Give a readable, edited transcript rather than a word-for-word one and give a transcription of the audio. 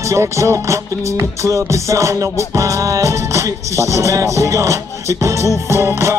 Έξω. Bumping in the club, it's on. Now with my eyes, your chicks, she smash and gone. Hit the roof on fire.